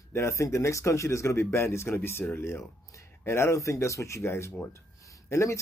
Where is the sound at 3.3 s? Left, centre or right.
Left.